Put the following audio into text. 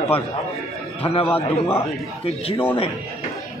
पर धन्यवाद दूंगा कि जिन्होंने।